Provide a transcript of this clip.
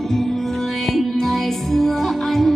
Người ngày xưa anh.